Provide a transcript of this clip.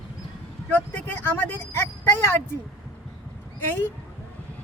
প্রত্যেকে আমাদের একটাই আর্জি, এই।